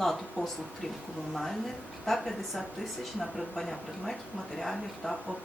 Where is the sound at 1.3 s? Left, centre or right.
Centre.